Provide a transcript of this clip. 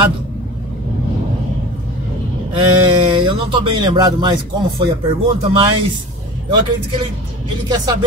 Eu não estou bem lembrado mais como foi a pergunta, mas eu acredito que ele quer saber.